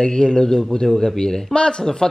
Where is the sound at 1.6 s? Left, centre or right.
Left.